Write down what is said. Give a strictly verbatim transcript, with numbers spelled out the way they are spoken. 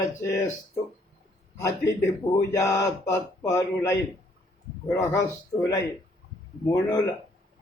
చేస్తూ అతిథి పూజా తత్పరులై గృహస్థులై మునుల.